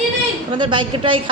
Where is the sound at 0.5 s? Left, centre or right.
Centre.